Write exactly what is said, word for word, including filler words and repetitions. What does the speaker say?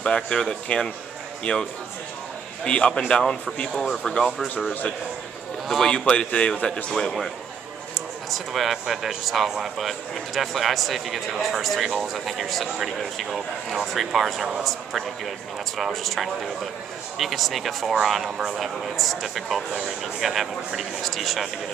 Back there that can, you know, be up and down for people or for golfers, or is it the way you played it today, was that just the way it went? I'd say the way I played it is just how it went, but definitely, I say if you get through those first three holes, I think you're sitting pretty good. If you go, you know, three pars in a row, it's pretty good. I mean, that's what I was just trying to do, but you can sneak a four on number eleven, but it's difficult there. I mean, you gotta have a pretty nice tee shot to get it.